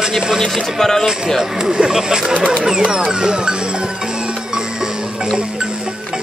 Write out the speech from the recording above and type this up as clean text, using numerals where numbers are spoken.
Nie poniesie ci paralotnia.